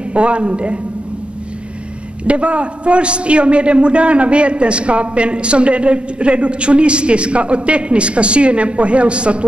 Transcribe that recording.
Och ande. Det var först i och med den moderna vetenskapen som den reduktionistiska och tekniska synen på hälsa.